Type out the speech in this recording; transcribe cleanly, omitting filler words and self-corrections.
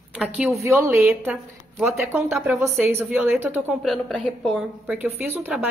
Aqui o violeta, vou até contar pra vocês, o violeta eu tô comprando pra repor, porque eu fiz um trabalho.